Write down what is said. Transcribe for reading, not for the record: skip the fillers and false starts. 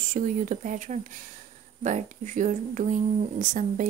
Show you the pattern. But if you're doing some